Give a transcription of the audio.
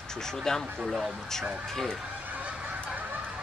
چو شدم غلام و چاکر.